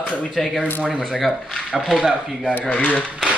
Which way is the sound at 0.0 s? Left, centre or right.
Left.